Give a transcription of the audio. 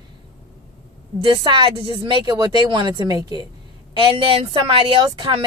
decide to just make it what they wanted to make it. And then somebody else come